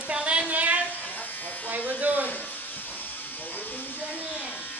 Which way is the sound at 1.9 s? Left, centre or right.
Right.